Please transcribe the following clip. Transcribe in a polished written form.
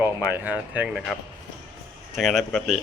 กล่องใหม่ 5 แท่งนะครับ ใช้งานได้ปกติ